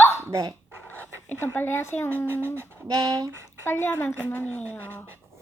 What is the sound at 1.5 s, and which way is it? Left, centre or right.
Speech, left.